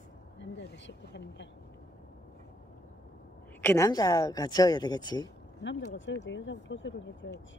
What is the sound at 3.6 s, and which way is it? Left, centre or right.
A man's voice, centre.